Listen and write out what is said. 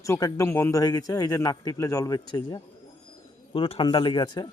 চোখ একদম বন্ধ হয়ে গেছে, এই যে নাক টিপলে জল বেরছে, এই যে পুরো ঠান্ডা লেগে আছে।